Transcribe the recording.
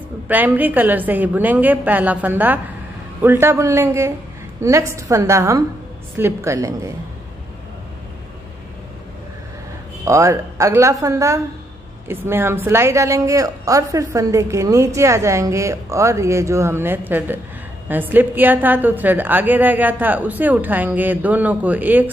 Primary colour से ही बुनेंगे। पहला फंदा उल्टा बुन लेंगे, नेक्स्ट फंदा हम स्लिप कर लेंगे और अगला फंदा इसमें हम सिलाई डालेंगे और फिर फंदे के नीचे आ जाएंगे। और ये जो हमने थ्रेड स्लिप किया था तो थ्रेड आगे रह गया था, उसे उठाएंगे, दोनों को एक।